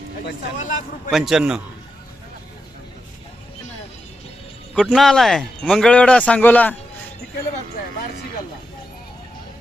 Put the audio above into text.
95. कुठनं आलाय? मंगळवेढा, सांगोला?